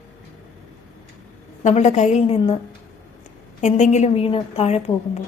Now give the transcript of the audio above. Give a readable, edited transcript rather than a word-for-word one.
നമ്മളുടെ കയ്യിൽ നിന്ന് എന്തെങ്കിലും വീണ് താഴെ പോകുമ്പോൾ.